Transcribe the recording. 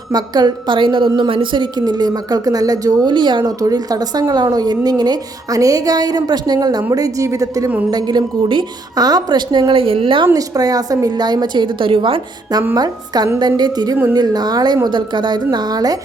മക്കൾ പറയുന്നതൊന്നും അനുസരിക്കുന്നില്ലേ, മക്കൾക്ക് നല്ല ജോലിയാണോ, തൊഴിൽ തടസ്സങ്ങളാണോ എന്നിങ്ങനെ അനേകായിരം പ്രശ്നങ്ങൾ നമ്മുടെ ജീവിതത്തിലും ഉണ്ടെങ്കിലും കൂടി ആ പ്രശ്നങ്ങളെ എല്ലാം നിഷ്പ്രയാസം ഇല്ലായ്മ ചെയ്തു തരുവാൻ നമ്മൾ സ്കന്ദന്റെ തിരുമുന്നിൽ നാളെ മുതൽക്ക്, അതായത് നാളെ